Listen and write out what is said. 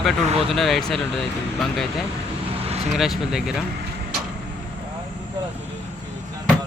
Petrol పోతుంటే right side ఉంటుంది అయితే బంక్ అయితే సింగరాజపల్లి దగ్గర.